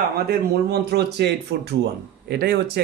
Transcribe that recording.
আমাদের মূল মন্ত্র হচ্ছে 8421, এটাই হচ্ছে।